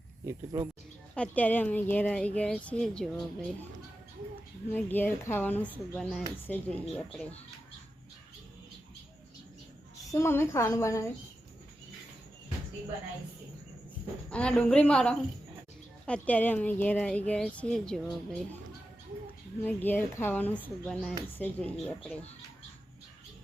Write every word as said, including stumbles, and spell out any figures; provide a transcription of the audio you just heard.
એ તો પેલો અત્યારે અમે ઘેર આવી ગયા છીએ. જુઓ ભાઈ, અમે ઘેર ખાવાનું શું બનાવ્યું છે જોઈએ આપણે. શું મમ્મી ખાવાનું બનાવ્યું? અને ડુંગળી મારા. હું અત્યારે અમે ઘેર આવી ગયા છીએ. જુઓ ભાઈ, અમે ઘેર ખાવાનું શું બનાવ્યું છે જોઈએ આપણે.